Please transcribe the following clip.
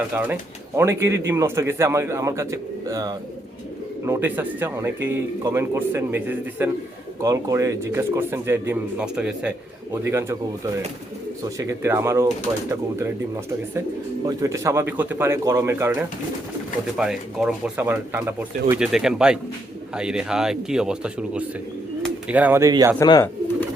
কারণে অনেকেরই ডিম নষ্ট গেছে। আমার আমার কাছে নোটিশ আসছে, অনেকেই কমেন্ট করছেন, মেসেজ দিচ্ছেন, কল করে জিজ্ঞেস করছেন যে ডিম নষ্ট গেছে অধিকাংশ কবুতরের। সো সেক্ষেত্রে আমারও কয়েকটা কবুতরের ডিম নষ্ট গেছে। হয়তো এটা স্বাভাবিক হতে পারে, গরমের কারণে হতে পারে, গরম পড়ছে আবার ঠান্ডা পড়ছে। ওই যে দেখেন ভাই, হাই রে হাই, কি অবস্থা শুরু করছে। এখানে আমাদের ইয়ে আছে না।